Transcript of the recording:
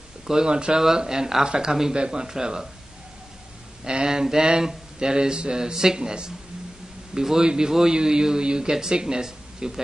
Going on travel and after coming back on travel. And then there is sickness. Before you get sickness, you practice.